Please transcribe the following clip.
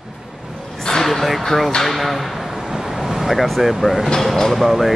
Seated leg curls right now. Like I said, bro, all about leg.